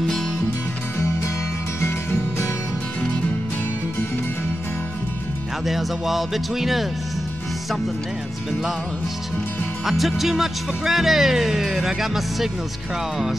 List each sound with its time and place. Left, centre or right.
1.8 s music: left
5.7 s speech: centre
9.8 s speech: centre